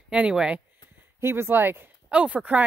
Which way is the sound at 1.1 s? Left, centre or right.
Right.